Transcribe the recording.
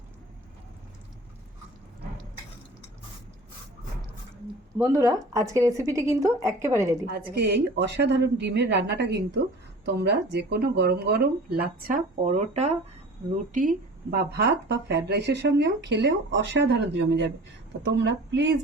বন্ধুরা, আজকের রেসিপিটি কিন্তু একেবারে রেডি। আজকে এই অসাধারণ ডিমের রান্নাটা কিন্তু তোমরা যে কোনো গরম গরম লাচ্ছা পরোটা, রুটি বা ভাত বা ফ্রায়েড রাইসের সঙ্গেও খেলেও অসাধারণ জমে যাবে। তো তোমরা প্লিজ।